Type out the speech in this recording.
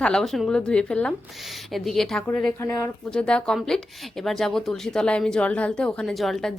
থালা বাসনগুলো ধুয়ে ফেললাম। এদিকে ঠাকুরের এখানে আমার পুজো দেওয়া কমপ্লিট। এবার যাব তুলসীতলায় আমি জল ঢালতে, ওখানে জলটা।